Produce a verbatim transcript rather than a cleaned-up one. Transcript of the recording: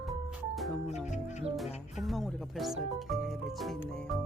너무너무 봅니다. 꽃망울이가 벌써 이렇게 맺혀 있네요.